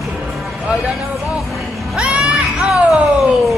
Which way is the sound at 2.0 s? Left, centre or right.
Centre.